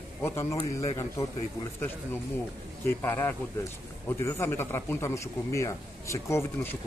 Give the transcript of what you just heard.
Όταν όλοι λέγαν τότε οι βουλευτές του νομού και οι παράγοντες ότι δεν θα μετατραπούν τα νοσοκομεία σε COVID νοσοκομεία.